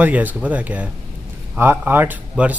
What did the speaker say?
समझ गया इसको, पता है क्या है? 8 वर्ष।